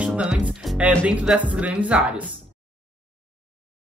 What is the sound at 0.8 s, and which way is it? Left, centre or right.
Speech, right.